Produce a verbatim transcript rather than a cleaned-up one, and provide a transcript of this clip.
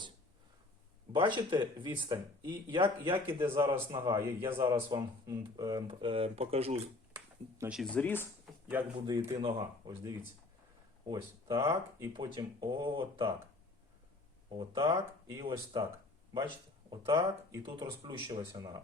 Бачите відстань? І як, як іде зараз нога? Я, я зараз вам м, е, е, покажу, значить, зріз, як буде йти нога. Ось дивіться. Ось так, і потім отак. Отак і ось так. Бачите? Отак, і тут розплющилася нога.